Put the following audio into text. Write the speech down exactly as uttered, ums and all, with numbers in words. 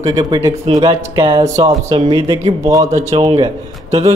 कैसे आपसे उम्मीद है कि बहुत अच्छे होंगे। तो।